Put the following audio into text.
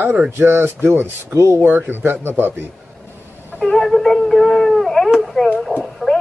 Or just doing schoolwork and petting the puppy? He hasn't been doing anything.